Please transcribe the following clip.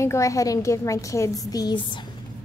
I'm gonna go ahead and give my kids these.